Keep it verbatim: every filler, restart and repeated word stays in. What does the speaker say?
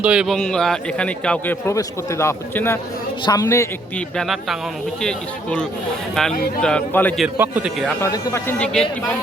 এবং আহ, এখানে কাউকে প্রবেশ করতে দেওয়া হচ্ছে না। সামনে একটি ব্যানার টাঙানো হয়েছে স্কুল অ্যান্ড কলেজের পক্ষ থেকে। আপনারা দেখতে পাচ্ছেন যে গেটটি বন্ধ।